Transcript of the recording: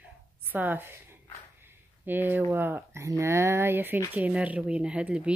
صافي. ايوا هنايا فين كاينه الروينه هاد البيت.